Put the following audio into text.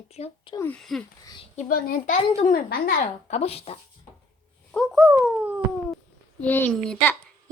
귀엽죠? 이번엔 다른 동물 만나러 가봅시다. 고고! 얘입니다.